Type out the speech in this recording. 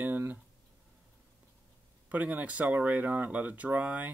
In, putting an accelerator on it, let it dry.